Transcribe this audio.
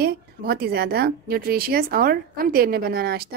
बहुत ही ज़्यादा न्यूट्रिशियस और कम तेल में बना नाश्ता।